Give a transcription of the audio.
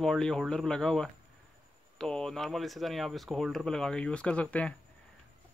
ये होल्डर पर लगा हुआ है, तो नॉर्मल इसी तरह आप इसको होल्डर पर लगा के यूज़ कर सकते हैं।